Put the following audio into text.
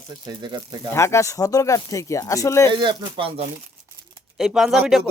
সেই জায়গা থেকে ঢাকা সদরঘাট থেকে। আসলে এই যে আপনার পাঞ্জাবি, এই পাঞ্জাবিটা।